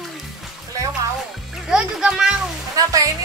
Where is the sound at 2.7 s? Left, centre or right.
Right.